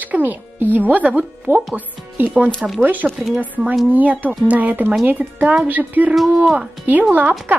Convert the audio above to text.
Его зовут Покус. И он с собой еще принес монету. На этой монете также перо и лапка.